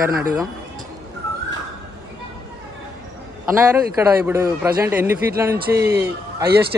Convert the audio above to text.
గారిని అడుగుదాం. అన్నగారు, ఇక్కడ ఇప్పుడు ప్రజెంట్ ఎన్ని ఫీట్ల నుంచి హైయెస్ట్?